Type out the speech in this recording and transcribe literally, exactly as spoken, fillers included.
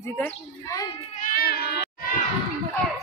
মসজিদে।